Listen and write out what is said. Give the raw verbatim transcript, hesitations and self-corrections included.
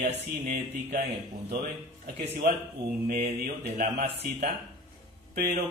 Cinética en el punto B. Aquí es igual un medio de la masita, pero